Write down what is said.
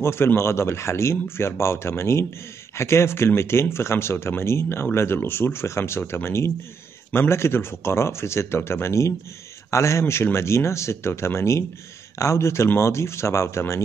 وفيلم غضب الحليم في 84، حكاية في كلمتين في 85، أولاد الأصول في 85، مملكة الفقراء في 86، على هامش المدينة 86، عودة الماضي في 87.